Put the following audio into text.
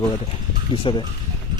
बघा, ते दिसत आहे.